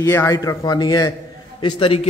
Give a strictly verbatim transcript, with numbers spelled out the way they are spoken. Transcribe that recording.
ये हाइट रखवानी है, इस तरीके।